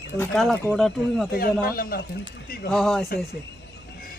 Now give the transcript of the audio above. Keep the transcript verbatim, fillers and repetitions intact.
ওই কালা কোটা টুপি মাথায় জানা। হ্যাঁ হ্যাঁ, আছে আছে।